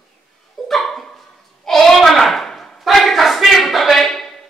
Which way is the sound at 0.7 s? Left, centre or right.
Centre.